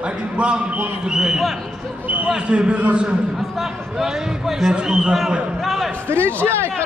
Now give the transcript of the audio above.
1 балл, неполное удержание. Действие без оценки. 5 секунд захвата. Встречай!